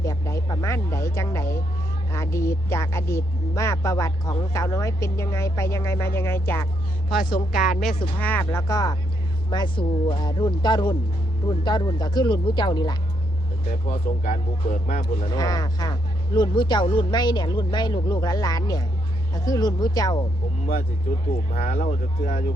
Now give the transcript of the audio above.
แบบใดประมาณใดจังใด อดีตจากอดีตว่าประวัติของสาวน้อยเป็นยังไงไปยังไงมายังไงจากพ่อสงกรานต์แม่สุภาพแล้วก็ มาสู่รุ่นต่อรุ่น รุ่นต่อรุ่นก็คือรุ่นผู้เจ้านี่แหละ ตั้งแต่พ่อสงกรานต์บุกเบิกมาพุ่นละเนาะ ค่ะค่ะรุ่นผู้เจ้ารุ่นใหม่เนี่ยรุ่นใหม่ลูกๆหลานๆเนี่ยก็คือรุ่นผู้เจ้า ผมว่าสิจุดธูปหาเล่าจะเทื่ออยู่